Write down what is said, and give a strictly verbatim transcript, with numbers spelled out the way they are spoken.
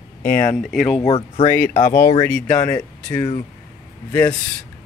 And it'll work great. I've already done it to this.